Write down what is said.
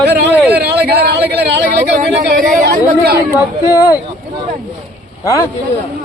10. ஆ?